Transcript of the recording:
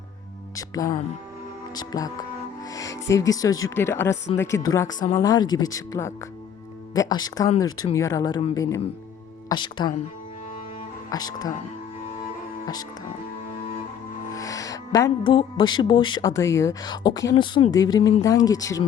Çıplağım, çıplak. Sevgi sözcükleri arasındaki duraksamalar gibi çıplak. Ve aşktandır tüm yaralarım benim. Aşktan, aşktan, aşktan. Ben bu başıboş adayı okyanusun devriminden geçirmişim.